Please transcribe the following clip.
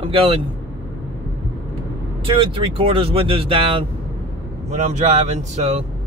I'm going 2 3/4 windows down when I'm driving, so.